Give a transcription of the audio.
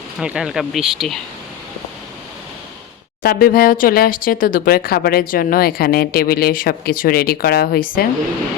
হালকা হালকা বৃষ্টি। সাব্বির ভাইও চলে আসছে। তো দুপুরের খাবারের জন্য এখানে টেবিলে সব কিছু রেডি করা হয়েছে।